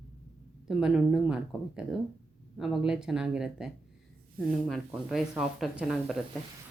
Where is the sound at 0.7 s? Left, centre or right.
Centre.